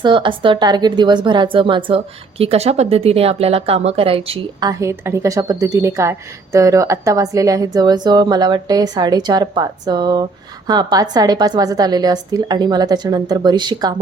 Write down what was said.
असं असतं टार्गेट दिवसभराचं माझं, की कशा पद्धतीने आपल्याला कामं करायची आहेत आणि कशा पद्धतीने काय. तर आत्ता वाजलेले आहेत जवळजवळ मला वाटते 4:30, 5, हां, 5, 5:30 वाजत आलेले असतील आणि मला त्याच्यानंतर बरीचशी कामं.